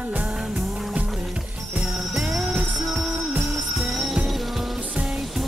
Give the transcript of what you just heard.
L'amore e adesso un mistero sei tu.